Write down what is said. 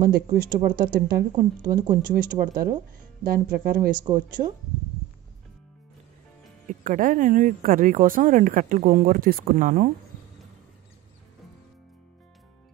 కొంతమంది ఎక్కువ ఇష్టపడతారు తినడానికి, కొంతమంది కొంచెం ఇష్టపడతారు, దాని ప్రకారం వేసుకోవచ్చు. ఇక్కడ నేను కర్రీ కోసం 2 కట్టలు గోంగూర తీసుకున్నాను.